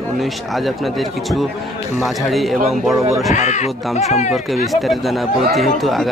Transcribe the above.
19। আজ আপনাদের কিছু মাঝারি এবং বড় বড় ষাঁড় গরুর দাম সম্পর্কে বিস্তারিত জানাবো। যেহেতু।